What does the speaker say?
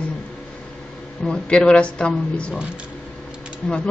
Вот, первый раз там увидела. Вот.